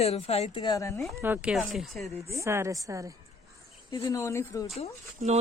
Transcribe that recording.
Faith గారని. Okay okay, సరే సరే. ఇది నోని ఫ్రూట్.